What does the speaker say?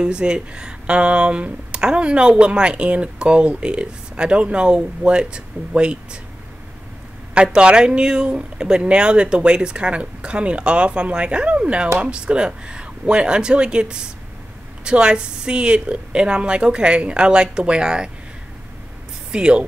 Lose it. I don't know what my end goal is. I don't know what weight. I thought I knew, but now that the weight is kind of coming off, I'm like, I don't know. I'm just gonna, until it gets, till I see it and I'm like, okay, I like the way I feel.